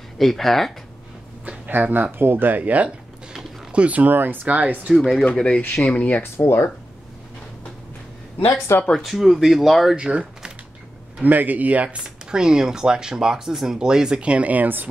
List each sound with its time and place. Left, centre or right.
0.2 s speech: centre
1.7 s speech: right
4.1 s speech: right
4.5 s speech: right
4.9 s speech: centre
5.3 s speech: left
5.8 s speech: left
6.2 s speech: left
8.7 s speech: left
9.0 s speech: centre
9.9 s speech: right
11.2 s speech: right
12.3 s speech: centre
14.5 s speech: right